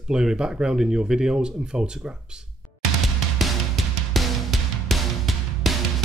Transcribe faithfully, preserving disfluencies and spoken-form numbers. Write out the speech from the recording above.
Blurry background in your videos and photographs.